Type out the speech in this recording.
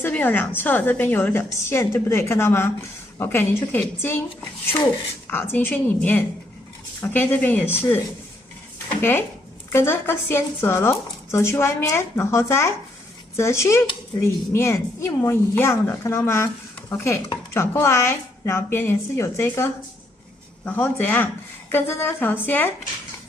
这边有两侧，这边有一条线，对不对？看到吗？OK，你就可以进出，好，进去里面。OK，这边也是，OK，跟着个线折咯，折去外面，然后再折去里面，一模一样的，看到吗？OK，转过来，两边也是有这个，然后怎样？跟着那条线。